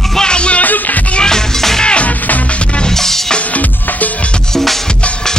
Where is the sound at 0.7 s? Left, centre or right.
Left.